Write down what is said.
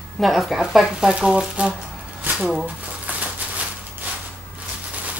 Now I've got a big, big order, so.